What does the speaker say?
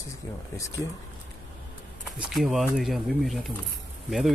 इसकी आवाज़ आई जान भाई मेरा तो, मैं तो।